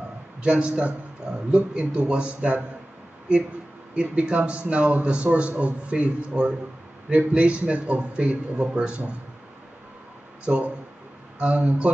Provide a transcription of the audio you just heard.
John Stott looked into was that it becomes now the source of faith or replacement of faith of a person. So, ang